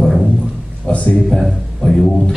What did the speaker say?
Akarunk, a szépet, a jót.